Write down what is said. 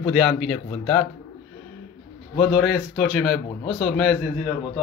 De an binecuvântat. Vă doresc tot ce mai bun. O să urmeze în zilele următoare.